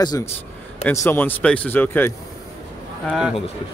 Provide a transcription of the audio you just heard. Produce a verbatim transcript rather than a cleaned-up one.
Presence in someone's space is okay. Uh, Hold this, please.